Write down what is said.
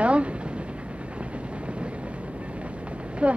Well,